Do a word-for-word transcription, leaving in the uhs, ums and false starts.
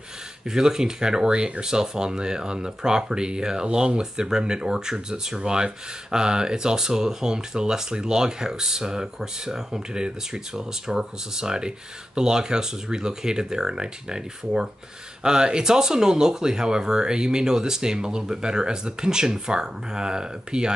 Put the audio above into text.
If you're looking to kind of orient yourself on the on the property, uh, along with the remnant orchards that survive, uh, it's also home to the Leslie Log House, uh, of course, uh, home today to the Streetsville Historical Society. The log house was relocated there in nineteen ninety-four. Uh, it's also known locally, however, uh, you may know this name a little bit better as the Pinchin Farm, uh, P I.